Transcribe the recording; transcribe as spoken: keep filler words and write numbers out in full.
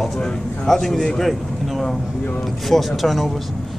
I think we did great. You know, um, forced some turnovers.